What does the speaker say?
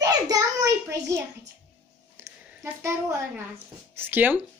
Домой поехать. На второй раз. С кем?